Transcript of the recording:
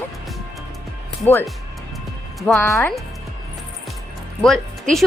બોલ, વન બોલ તિશુ.